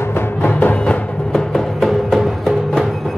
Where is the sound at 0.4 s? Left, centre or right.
Left.